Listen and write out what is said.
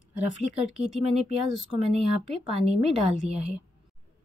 रफली कट की थी मैंने प्याज, उसको मैंने यहाँ पे पानी में डाल दिया है।